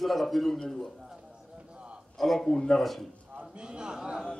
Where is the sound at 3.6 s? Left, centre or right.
Right.